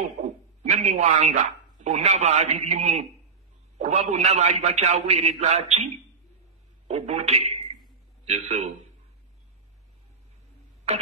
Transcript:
Ne Muwanga bonna baabirimu, kuba bonna baali bakyaweereza ki Obote. Yes, sir.